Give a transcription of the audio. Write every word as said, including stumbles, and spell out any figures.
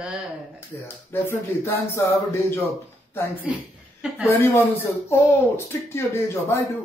Yeah, definitely. Thanks, I have a day job. Thankfully. For anyone who says, oh, stick to your day job, I do.